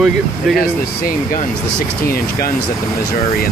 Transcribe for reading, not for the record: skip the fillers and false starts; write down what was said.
It has the same guns, the 16-inch guns that the Missouri and